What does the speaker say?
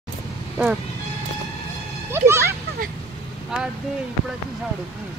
అది ఇప్పుడు వచ్చింది సౌడు.